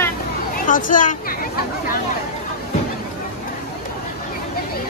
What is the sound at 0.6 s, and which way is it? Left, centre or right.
Speech, left.